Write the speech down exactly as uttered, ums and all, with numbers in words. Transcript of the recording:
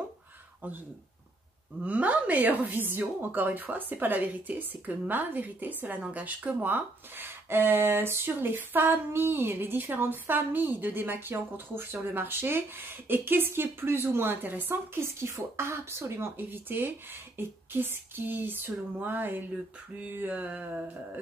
Ma meilleure vision, encore une fois, c'est pas la vérité, c'est que ma vérité, cela n'engage que moi, euh, sur les familles, les différentes familles de démaquillants qu'on trouve sur le marché, et qu'est-ce qui est plus ou moins intéressant, qu'est-ce qu'il faut absolument éviter, et qu'est-ce qui, selon moi, est le plus euh,